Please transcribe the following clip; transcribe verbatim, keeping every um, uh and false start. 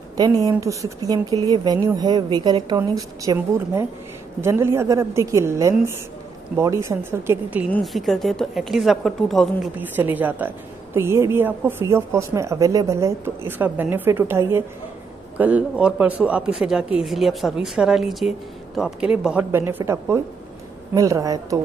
Ten A M to six P M के लिए venue है वेगा इलेक्ट्रॉनिक्स चेंबूर में। जनरली अगर आप देखिए lens body sensor की अगर क्लीनिंग्स भी करते हैं तो एटलीस्ट आपका two thousand rupees चले जाता है। तो ये भी आपको free of cost में अवेलेबल है, तो इसका बेनिफिट उठाइए। कल और परसों आप इसे जाके इजीली आप सर्विस करा लीजिए, तो आपके लिए बहुत बेनिफिट आपको मिल रहा है। तो।